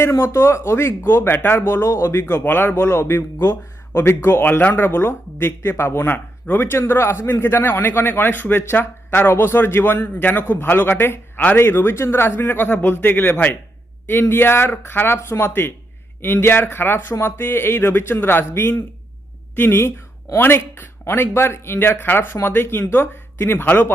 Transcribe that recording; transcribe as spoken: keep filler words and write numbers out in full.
এর মতো অভিজ্ঞ ব্যাটার বলো, অভিজ্ঞ বলার বলো, অভিজ্ঞ অভিজ্ঞ অলরাউন্ডার বলো, দেখতে পাবো না। রবিচন্দ্র অশ্বিনকে জানাই অনেক অনেক অনেক শুভেচ্ছা, তার অবসর জীবন যেন খুব ভালো কাটে। আর এই রবিচন্দ্র অশ্বিনের কথা বলতে গেলে ভাই, ইন্ডিয়ার খারাপ সময়তে ইন্ডিয়ার খারাপ সময়তে এই রবিচন্দ্র অশ্বিন তিনি অনেক অনেকবার ইন্ডিয়ার খারাপ সময়তেই কিন্তু তিনি ভালো।